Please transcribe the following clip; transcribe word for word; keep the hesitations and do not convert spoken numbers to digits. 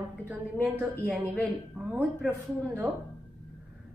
Un poquito de hundimiento y a nivel muy profundo.